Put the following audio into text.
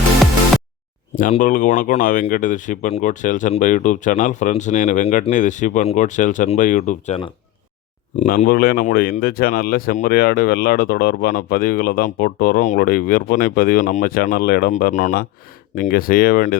நண்பர்களுக்கு வணக்கம். நான் வெங்கட். இது Sheep and Goat Sales and Buy YouTube channel. Friends, నేను వెంకట్ని. ఇది Sheep and Goat Sales and Buy YouTube channel. நண்பர்களே, நம்முடைய இந்த சேனலில் செம்மறியாடு, வெள்ளாடு தொடர்பான பதிவுகளை தான் போட்டு வரோம். உங்களுடைய விற்பனை பதிவு நம்ம சேனலில் இடம் பெறணும்னா நீங்கள் செய்ய வேண்டியது.